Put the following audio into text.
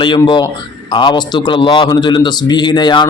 പറയുമ്പോൾ ആ വസ്തുക്കൾ അള്ളാഹുവിന് ചൊല്ലും തസ്ബീഹിനെയാണ്.